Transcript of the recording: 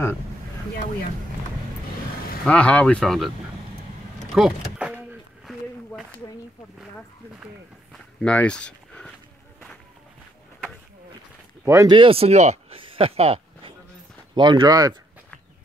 Yeah, we are. Aha, we found it. Cool. Here it was raining for the last 3 days. Nice. Buen dia, senor. Long drive.